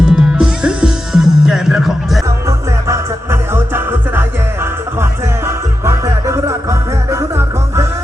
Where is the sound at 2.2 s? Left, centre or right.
Right.